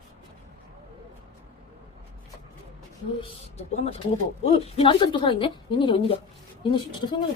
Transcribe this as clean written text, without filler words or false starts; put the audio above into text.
어이씨, 진짜 또 한 마리 잡은 거 봐. 얘는 아직까지 또 살아있네? 웬일이야, 웬일이야. 얘네 진짜 생명이.